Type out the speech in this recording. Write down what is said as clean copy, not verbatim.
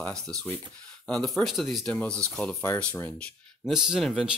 Class this week. The first of these demos is called a fire syringe. And this is an invention.